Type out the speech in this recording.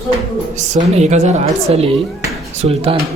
सन 1008 साली सुलतान.